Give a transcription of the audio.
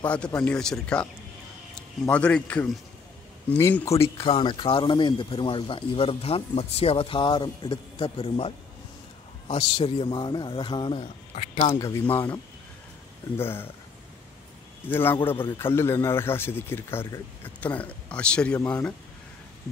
பார்த்து பண்ணி வச்சிருக்கா. மதுரைக்கு மீன் கொடிக்கான காரணமே இந்த பெருமாள் தான். இவர்தான் மத்ஸ்ய அவதாரம் எடுத்த பெருமாள். ஆச்சரியமான அழகான அஷ்டாங்க விமானம். இந்த இதெல்லாம் கூட பாருங்க, கல்லில் என்ன அழகாக செதுக்கியிருக்கார்கள். எத்தனை ஆச்சரியமான.